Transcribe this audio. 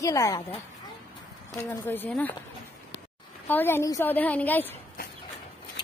के लाग्यो त? सबजना कोही छैन। अब चाहिँ हामी सौदा होइन गाइस।